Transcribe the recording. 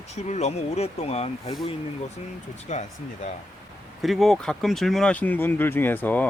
후추를 너무 오랫동안 달고 있는 것은 좋지가 않습니다. 그리고 가끔 질문하신 분들 중에서